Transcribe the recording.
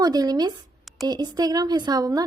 Modelimiz Instagram hesabımdan.